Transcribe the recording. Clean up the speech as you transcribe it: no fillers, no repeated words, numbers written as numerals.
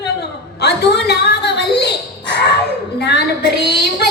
ಅದು ನಾಗವಲ್ಲಿ, ನಾನು ಬರೀ.